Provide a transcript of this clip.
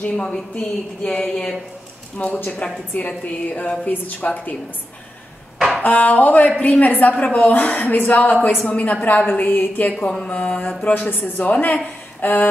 Gymovi ti gdje je moguće prakticirati fizičku aktivnost. Ovo je primjer zapravo vizuala koji smo mi napravili tijekom prošle sezone.